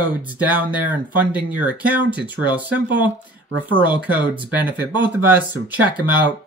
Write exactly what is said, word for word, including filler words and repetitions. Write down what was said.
Codes down there and funding your account. It's real simple. Referral codes benefit both of us, so check them out.